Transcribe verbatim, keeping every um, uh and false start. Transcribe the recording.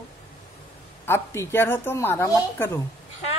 आप टीचर हो तो मारा मत करो। हाँ।